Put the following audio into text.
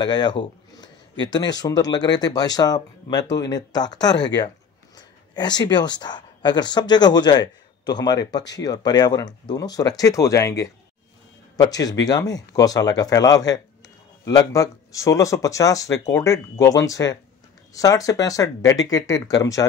लगाया हो। इतने सुंदर लग रहे थे भाई साहब, मैं तो इन्हें ताकता रह गया। ऐसी व्यवस्था अगर सब जगह हो जाए तो हमारे पक्षी और पर्यावरण दोनों सुरक्षित हो जाएंगे। 25 बीघा में गौशाला का फैलाव है। लगभग 1650 रिकॉर्डेड गोवंश है। 60 से 65 डेडिकेटेड कर्मचारी।